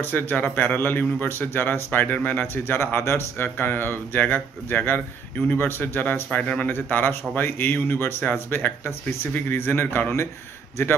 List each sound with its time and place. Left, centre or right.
0.0 s speech: left
3.4 s speech: left
6.4 s a man's voice: centre
6.7 s speech: left